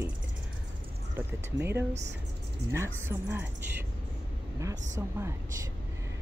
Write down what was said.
But the tomatoes, not so much. Not so much.